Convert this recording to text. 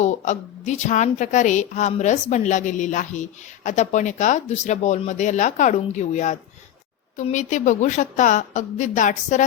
अगदी छान प्रकारे हा आमरस बनला गेलेला आहे. आता आपण एका दुसऱ्या बाउलमध्ये याला काढून घेऊयात. तुम्ही ते बघू शकता, अगदी दाटसर.